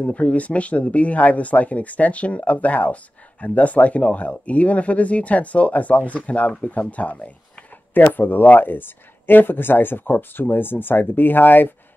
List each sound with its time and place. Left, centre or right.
0.0 s speech: left
7.9 s speech: left